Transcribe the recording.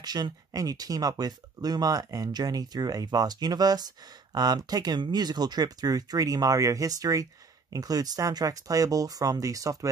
And you team up with Luma and journey through a vast universe. Take a musical trip through 3D Mario history. Includes soundtracks playable from the software.